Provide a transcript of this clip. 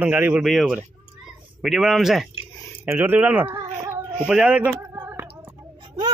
ગાડી ઉપર બે ઉપર વિડીયો બનાવવાનું છે એમ જોરથી ઉડાડમાં ઉપર જાવ એકદમ.